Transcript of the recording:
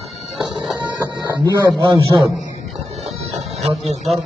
New Afghan Zone. Dat is.